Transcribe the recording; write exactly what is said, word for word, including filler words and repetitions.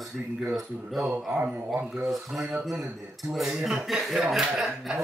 Sneaking girls through the door. I remember walking girls clean up in the bed, two A M. It don't matter. You know.